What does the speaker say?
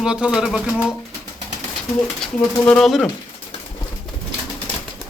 Çikolataları bakın, o çikolataları alırım.